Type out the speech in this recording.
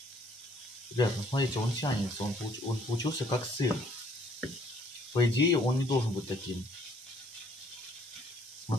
Ребят, ну смотрите, он тянется, он получился как сыр. По идее, он не должен быть таким.